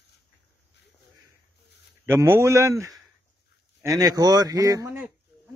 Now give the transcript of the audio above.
De molen. En ik hoor hier.